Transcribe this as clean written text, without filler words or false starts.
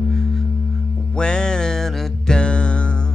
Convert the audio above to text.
When it down.